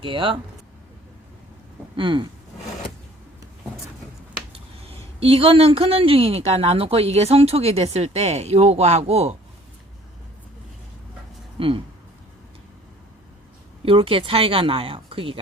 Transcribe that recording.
게요. 이거는 크는 중이니까 놔놓고 이게 성촉이 됐을 때 요거하고 요렇게 차이가 나요. 크기가.